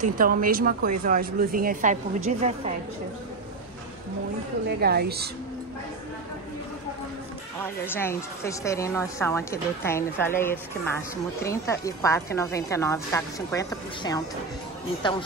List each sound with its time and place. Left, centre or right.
0.0 s speech: right
4.7 s a woman's voice: right
7.8 s a woman's voice: centre